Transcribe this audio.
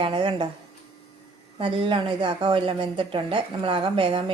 കണ്ടോ, നല്ലോണം ഇത് അകമെല്ലാം വെന്തിട്ടുണ്ട്. നമ്മൾ അകം വേകാൻ.